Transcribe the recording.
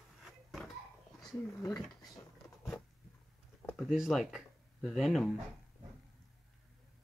See, look at this. But this is like venom.